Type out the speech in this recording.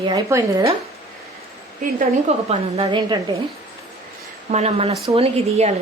అయిపోయింది కదా. దీంతో ఇంకొక పని ఉంది. అదేంటంటే మనం మన సోనికి తీయాలి.